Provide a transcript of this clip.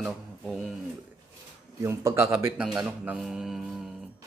Kung yung pagkakabit ng ano ng.